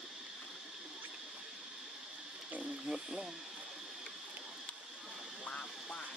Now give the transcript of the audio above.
ងត់មែន។